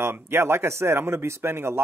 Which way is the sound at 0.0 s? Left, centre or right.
Right.